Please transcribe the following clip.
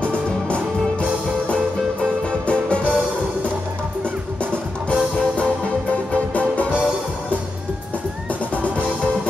(no speech)